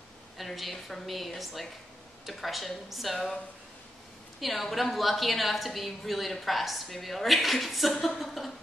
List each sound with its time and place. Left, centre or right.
0.4 s a woman's voice: centre
4.4 s a woman's voice: centre